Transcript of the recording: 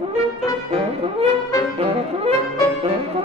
(no speech)